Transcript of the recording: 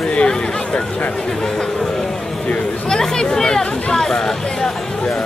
Really spectacular view, isn't it? The mountains in the back. Yeah.